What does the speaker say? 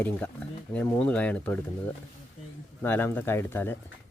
കരിങ്ക. അങ്ങനെ 3 കായാണ് ഇപ്പോൾ എടുക്കുന്നത്. നാലാമത്തെ കായ എടുത്താൽ.